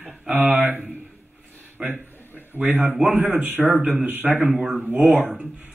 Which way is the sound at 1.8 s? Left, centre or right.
Right.